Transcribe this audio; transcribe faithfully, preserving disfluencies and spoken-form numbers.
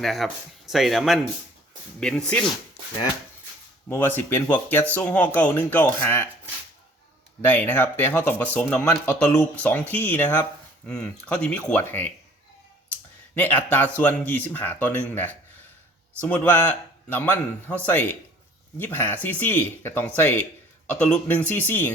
นะครับ ใส่น้ำมัน เบนซินนะ บ่ว่าสิเป็นพวกแก๊สโซฮอล์เก้าหนึ่งเก้าห้า ได้นะครับ แต่เขาต้องผสมน้ำมันออโตลูปสองที่นะครับ อืมเขาที่มีขวดให้ ในอัตราส่วน ยี่สิบห้า ต่อหนึ่งนะ สมมติว่าน้ำมันเขาใส่ ยี่สิบห้าซีซีก็ต้องใส่ออโตลูปหนึ่งซีซี.